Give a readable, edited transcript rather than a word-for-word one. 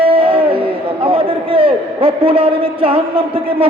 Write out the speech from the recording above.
আমাদেরকে রব্বুল আলামিন জাহান্নাম থেকে।